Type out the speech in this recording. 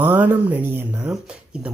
வானம் நனியன்னா இந்த.